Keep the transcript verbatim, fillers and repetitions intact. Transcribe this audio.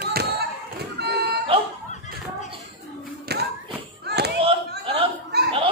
Đúng.